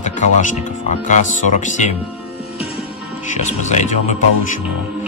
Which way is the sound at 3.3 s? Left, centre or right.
Left.